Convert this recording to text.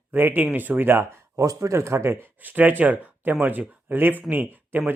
વેઇટિંગની સુવિધા, હોસ્પિટલ ખાતે સ્ટ્રેચર તેમજ લિફ્ટની તેમજ.